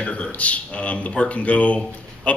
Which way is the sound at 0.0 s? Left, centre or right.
Left.